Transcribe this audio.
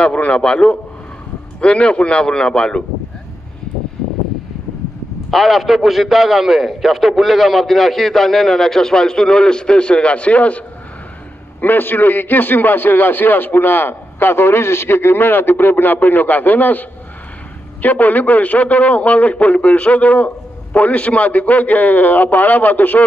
Να βρουν απ' αλλού, δεν έχουν να βρουν απ' αλλού. Άρα αυτό που ζητάγαμε και αυτό που λέγαμε από την αρχή ήταν ένα, να εξασφαλιστούν όλες οι θέσεις εργασίας με συλλογική σύμβαση εργασίας που να καθορίζει συγκεκριμένα τι πρέπει να παίρνει ο καθένας και πολύ περισσότερο, μάλλον όχι πολύ περισσότερο, πολύ σημαντικό και απαράβατος.